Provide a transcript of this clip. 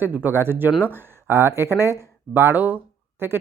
দুটো গাছের জন্য। আর এখানে 12 থেকে